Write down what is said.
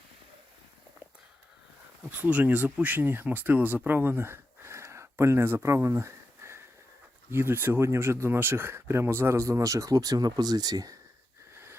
Обслужені, запущені, мастило заправлене, пальне заправлене. Їдуть сьогодні вже до наших, прямо зараз до наших хлопців на позиції.